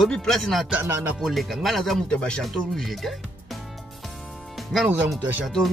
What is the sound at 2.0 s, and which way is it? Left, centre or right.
Speech, left.